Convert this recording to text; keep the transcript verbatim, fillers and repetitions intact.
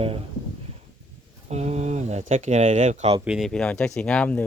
เออจักจังไดได้เข้าปีนี้พี่น้องจักสิงามหรือ